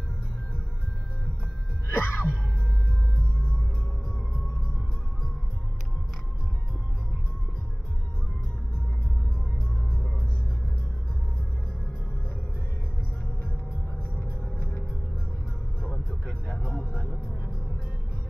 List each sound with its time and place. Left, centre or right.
1.9 s music: left
14.6 s music: left
16.1 s vehicle: centre